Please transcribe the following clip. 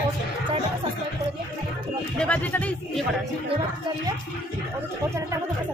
চ্যানেলটাকে সাবস্ক্রাইব করে দিও। দেবাদ্রিতাতেই ইয়ে করা আছে। দেবাদ্রিতা দিয়ে ওর চ্যানেলটাকে তোমরা।